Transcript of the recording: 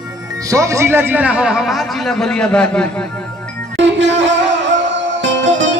सब जिला जिला हो, हमार जिला बलिया बाकी।